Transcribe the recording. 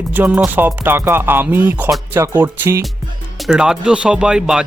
জন্য সব টাকা আমিই খরচা করছি। রাজ্যসভায়।